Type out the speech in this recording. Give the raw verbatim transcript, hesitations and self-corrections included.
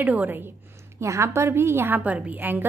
हो रही है, यहाँ पर भी यहाँ पर भी एंगल।